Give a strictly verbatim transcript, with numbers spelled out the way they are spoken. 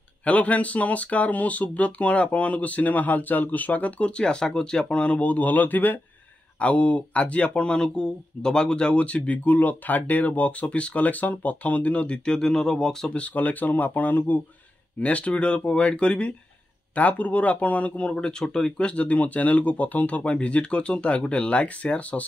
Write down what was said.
Hello friends, ନମସ୍କାର। ମୁଁ ସୁବ୍ରତ କୁମାର ଆପଣମାନଙ୍କୁ ସିନେମା ହାଲଚାଲକୁ ସ୍ୱାଗତ କରୁଛି। ଆଶା କରୁଛି ଆପଣମାନେ ବହୁତ ଭଲ ଥିବେ। ଆଉ ଆଜି ଆପଣମାନଙ୍କୁ ଦେବାକୁ ଯାଉଅଛି ବିଗୁଲର ଥାର୍ଡ଼ ଡେର box office collection. ପ୍ରଥମ ଦିନ, ଦ୍ୱିତୀୟ ଦିନର box office collection ମୁଁ ଆପଣମାନଙ୍କୁ ନେକ୍ସଟ ଭିଡ଼ିଓରେ ପ୍ରୋଭାଇଡ଼ କରିବି। ତା ପୂର୍ବରୁ ଆପଣମାନଙ୍କୁ ମୋର ଗୋଟେ ଛୋଟ ରିକ୍ୱେଷ୍ଟ, ଯଦି ମୋ ଚ୍ୟାନେଲକୁ ପ୍ରଥମ ଥର ପାଇଁ ଭିଜିଟ୍ କରୁଛନ୍ତି, ତାହେଲେ ଗୋଟେ ଲାଇକ୍, ସେୟାର।